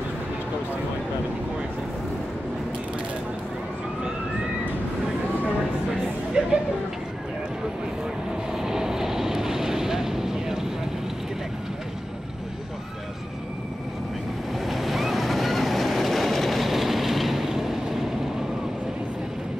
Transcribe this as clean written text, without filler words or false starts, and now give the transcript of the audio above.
Which goes to you like 54 Look how fast.